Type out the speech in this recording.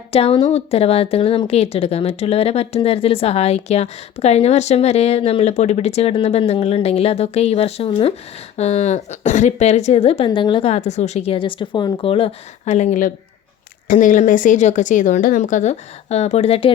പറ്റാവുന്ന ഉത്തരവാദിത്തങ്ങൾ നമുക്ക് ഏറ്റെടുക്കാം. മറ്റുള്ളവരെ പറ്റുന്ന തരത്തിൽ സഹായിക്കുക. ഇപ്പോൾ കഴിഞ്ഞ വർഷം വരെ നമ്മൾ പൊടി പിടിച്ച് കിടന്ന ബന്ധങ്ങളുണ്ടെങ്കിൽ അതൊക്കെ ഈ വർഷം ഒന്ന് റിപ്പയർ ചെയ്ത് ബന്ധങ്ങൾ കാത്തു സൂക്ഷിക്കുക. ജസ്റ്റ് ഫോൺ കോളോ അല്ലെങ്കിൽ എന്തെങ്കിലും മെസ്സേജൊക്കെ ചെയ്തുകൊണ്ട് നമുക്കത് പൊടി തട്ടി.